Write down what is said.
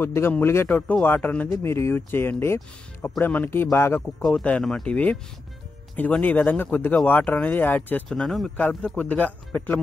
కొద్దిగా ములిగేటట్టు వాటర్ అనేది మీరు యూజ్ చేయండి, అప్పుడే మనకి బాగా కుక్ అవుతాయి అన్నమాట ఇవి. ఇదిగోండి, ఈ విధంగా కొద్దిగా వాటర్ అనేది యాడ్ చేస్తున్నాను. మీకు కలిపితే కొద్దిగా పిట్టలు.